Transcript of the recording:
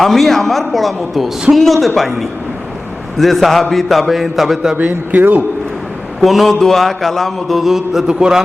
আমি আমার পড়া মতো সুন্নতে পাইনি যে সাহাবি, তাবেইন, তাবে তাবেইন কেউ কোনো দোয়া, কালাম, দরুদ, কোরআন।